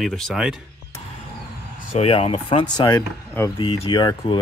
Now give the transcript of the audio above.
Either side. So yeah, on the front side of the GR cooler,